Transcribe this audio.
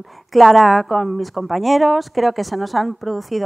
clara con mis compañeros. Creo que se nos han producido